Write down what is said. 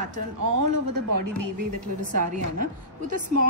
Pattern all over the body weave ചെയ്തിട്ടുള്ളൊരു സാരിയാണ് with a small.